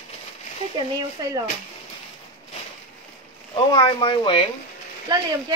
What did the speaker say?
Cái Chanel size L. Út 2 Mai Nguyễn. Lên liền cho.